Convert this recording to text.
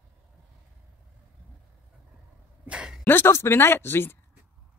Ну что, вспоминая жизнь.